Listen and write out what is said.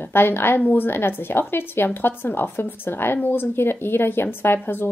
Bei den Almosen ändert sich auch nichts. Wir haben trotzdem auch 15 Almosen, jeder hier im